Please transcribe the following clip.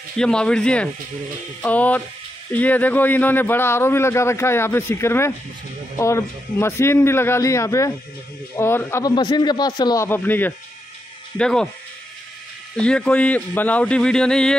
ये महावीर जी हैं। और ये देखो इन्होंने बड़ा आरओ भी लगा रखा है यहाँ पे सीकर में, और मशीन भी लगा ली यहाँ पे। और अब मशीन के पास चलो आप अपनी के। देखो ये कोई बनावटी वीडियो नहीं है।